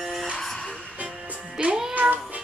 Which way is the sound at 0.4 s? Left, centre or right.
Centre.